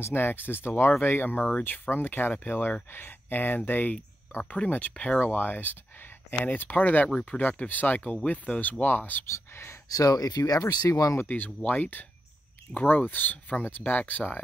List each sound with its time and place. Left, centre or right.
0.0 s speech: left
9.3 s speech: left
10.6 s speech: left
11.2 s speech: left